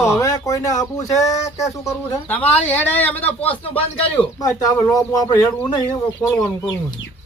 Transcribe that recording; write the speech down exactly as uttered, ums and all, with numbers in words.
હવે કોઈને આબુ છે કે શું કરવું છે? તમારી હેડે અમે તો પોસ્ટ નું બંધ કર્યું. બસ, તો હવે લોબુ આપણે હેડવું નહીં, હવે ખોલવાનું કરવું છે.